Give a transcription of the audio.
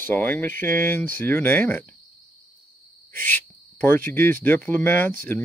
Sewing machines, you name it. Portuguese diplomats in